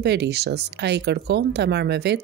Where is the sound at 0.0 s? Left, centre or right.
Right.